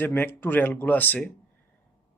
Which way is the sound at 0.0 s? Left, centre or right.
Left.